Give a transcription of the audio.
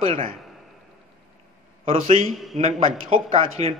ពេលណារុស្ស៊ីនឹងបញ្ឈប់ការឈ្លាន